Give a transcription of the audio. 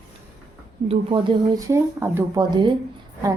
দুপদে হয়েছে আর দুপদে আর।